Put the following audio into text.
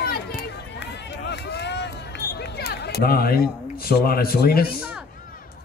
9, Solana Salinas.